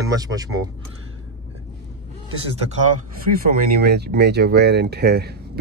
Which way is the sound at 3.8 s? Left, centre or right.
Right.